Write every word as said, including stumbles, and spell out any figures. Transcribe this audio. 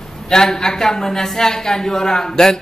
Dan akan menasihatkan diorang. Dan.